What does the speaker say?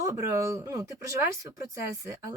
Добре, ну, ти проживаєш свої процеси, але.